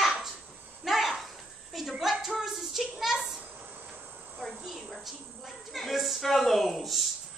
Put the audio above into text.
Out. Now, either Blake Tourist is cheating us, or you are cheating Blake Tourist. Miss Fellows.